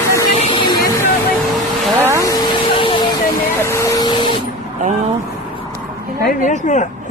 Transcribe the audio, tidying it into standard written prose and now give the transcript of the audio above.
Huh? Oh. Heavy, isn't it?